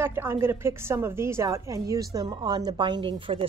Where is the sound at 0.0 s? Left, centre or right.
Centre.